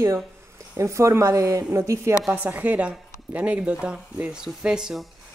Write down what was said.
En forma de noticia pasajera, de anécdota, de suceso.